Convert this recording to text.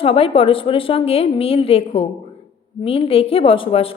সবাই পরস্পরের সঙ্গে মিল রেখো, মিল রেখে বসবাস।